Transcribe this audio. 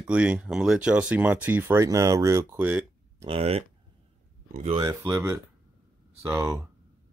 I'm gonna let y'all see my teeth right now real quick. All right. Let me go ahead and flip it. So.